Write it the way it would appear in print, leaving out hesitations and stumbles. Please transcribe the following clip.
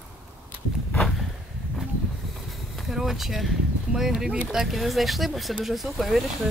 Коротше, ми грибів так і не знайшли, бо все дуже сухо, і вирішили.